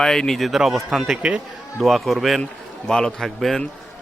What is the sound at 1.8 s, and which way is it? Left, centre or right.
Speech, centre.